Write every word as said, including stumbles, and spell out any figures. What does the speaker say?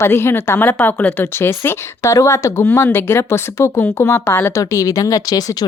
పదిహేను తమలపాకులతో చేసి తరువాత గుమ్మం దగ్గర పసుపు కుంకుమ పాలతోటి ఈ విధంగా చేసి.